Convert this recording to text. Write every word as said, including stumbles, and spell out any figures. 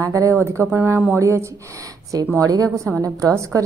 ଗାଁରେ ଅଧିକ ପରିମାଣ ମଳି ଅଛି, ସେଇ ମଳିକାକୁ ସେମାନେ ବ୍ରସ୍ କରି।